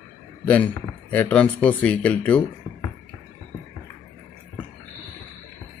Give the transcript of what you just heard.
Then A transpose equal to